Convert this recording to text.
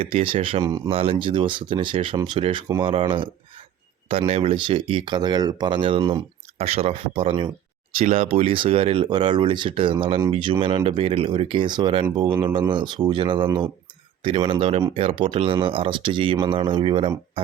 എത്തിയ ശേഷം 4-5 ദിവസത്തിന് ശേഷം സുരേഷ് കുമാറാണ് തന്നെ വിളിച്ച് ഈ കഥകൾ പറഞ്ഞതെന്നും അഷറഫ് പറഞ്ഞു. ചില പോലീസുകാരിൽ ഒരാൾ വിളിച്ചിട്ട് നടൻ ബിജു മേനോന്റെ പേരിൽ ഒരു കേസ് വരാൻ പോകുന്നുണ്ടെന്ന് സൂചന തന്നു. തിരുവനന്തപുരം എയർപോർട്ടിൽ നിന്ന് അറസ്റ്റ് ചെയ്യുമെന്നാണ് വിവരം.